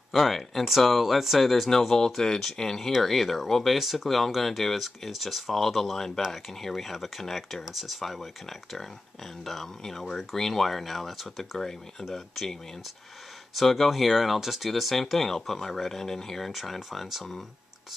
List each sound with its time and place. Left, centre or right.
0.1 s speech: centre
3.7 s speech: centre
13.6 s speech: centre